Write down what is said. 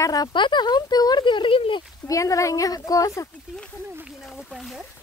Garrapatas son peor de horrible, viéndolas en esas cosas. Y sí, no me imagino cómo pueden ver.